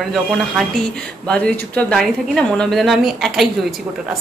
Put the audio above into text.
যখন হাঁটি বা যদি চুপচাপ দাঁড়িয়ে থাকি না, মনে হবে যেন আমি একাই রয়েছি গোটা রাস্তা।